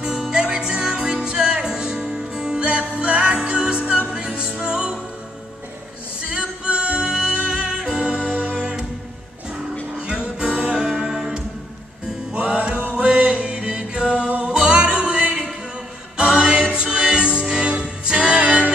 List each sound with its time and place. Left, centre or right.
0.2 s music: centre
6.3 s music: right
9.9 s music: right
14.5 s music: right